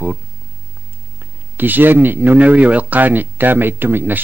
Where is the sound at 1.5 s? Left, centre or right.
Right.